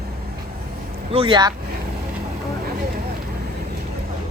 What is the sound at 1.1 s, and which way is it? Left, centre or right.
Speech, centre.